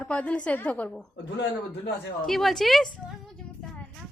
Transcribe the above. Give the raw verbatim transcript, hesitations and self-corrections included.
পর দিন সেদ্ধ করবো। ধুলো ধুলো আছে। কি বলছিস?